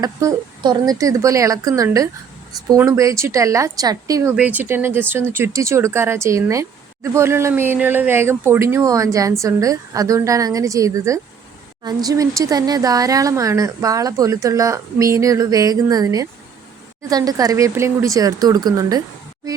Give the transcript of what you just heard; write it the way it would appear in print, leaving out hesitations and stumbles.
അടപ്പ് തുറന്നിട്ട് ഇതുപോലെ ഇളക്കുന്നുണ്ട്. സ്പൂൺ ഉപയോഗിച്ചിട്ടല്ല, ചട്ടി ഉപയോഗിച്ചിട്ട് തന്നെ ജസ്റ്റ് ഒന്ന് ചുറ്റിച്ചു കൊടുക്കാറാണ് ചെയ്യുന്നത്. ഇതുപോലുള്ള മീനുകൾ വേഗം പൊടിഞ്ഞു പോകാൻ ചാൻസ് ഉണ്ട്, അതുകൊണ്ടാണ് അങ്ങനെ ചെയ്തത്. 5 മിനിറ്റ് തന്നെ ധാരാളമാണ് വാള പോലത്തുള്ള മീനുകൾ വേകുന്നതിന്. തണ്ട് കറിവേപ്പിലയും കൂടി ചേർത്ത് കൊടുക്കുന്നുണ്ട്.